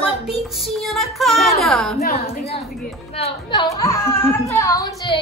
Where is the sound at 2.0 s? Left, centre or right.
Left.